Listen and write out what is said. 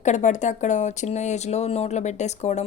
ఎక్కడ పడితే అక్కడ చిన్న ఏజ్లో నోట్లో పెట్టేసుకోవడం.